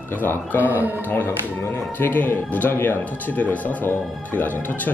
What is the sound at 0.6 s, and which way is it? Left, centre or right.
Speech, right.